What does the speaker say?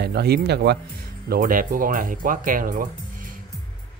Nó hiếm nha các bác. Độ đẹp của con này thì quá keng rồi các bác.